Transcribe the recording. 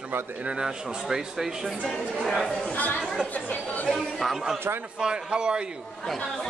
About the International Space Station. I'm trying to find. How are you?